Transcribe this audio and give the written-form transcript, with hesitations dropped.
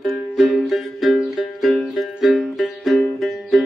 (no speech)